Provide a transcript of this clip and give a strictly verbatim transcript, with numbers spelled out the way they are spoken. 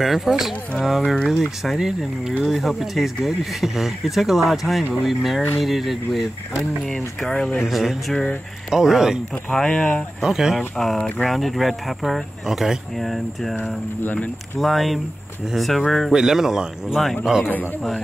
Preparing for us? Uh, we're really excited and we really hope it tastes good. Mm-hmm. It took a lot of time, but we marinated it with onions, garlic, Mm-hmm. ginger, Oh, really? Um, papaya, Okay. uh, uh, grounded red pepper, Okay. and um, Lemon. Lime. Mm-hmm. So we're Wait, lemon or lime? Lime. Oh, okay, lime. Lime.